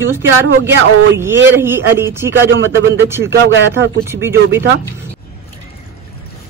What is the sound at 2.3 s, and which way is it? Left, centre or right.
Speech, right.